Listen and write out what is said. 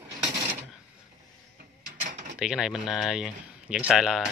Thì cái này mình vẫn xài là.